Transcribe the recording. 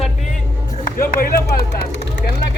साठी जे बैल पाळतात त्यांना.